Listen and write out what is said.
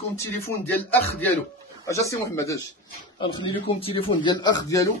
لكم التليفون ديال الأخ ديالو. اجا سي محمد، اش غنخلي لكم التليفون ديال الأخ ديالو.